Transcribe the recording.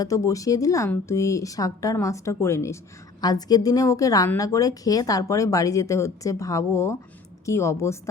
তো বসিয়ে দিলাম, তুই শাকটার মাছটা করে নিস। আজকের দিনে ওকে রান্না করে খেয়ে তারপরে বাড়ি যেতে হচ্ছে, ভাবো কি অবস্থা।